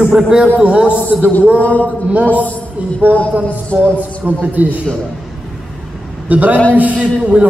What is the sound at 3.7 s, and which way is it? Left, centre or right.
Speech, right.